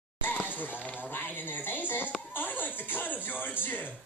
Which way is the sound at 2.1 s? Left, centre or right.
Left.